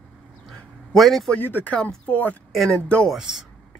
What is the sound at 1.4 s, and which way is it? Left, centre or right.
Speech, left.